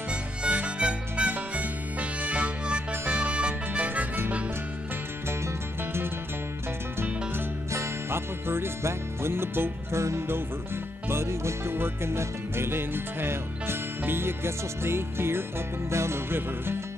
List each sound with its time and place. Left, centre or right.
0.1 s music: right
7.7 s music: right